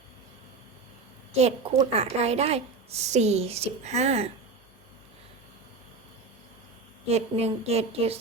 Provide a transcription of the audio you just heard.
7 คูณอะไรได้ 45 7 1 7 7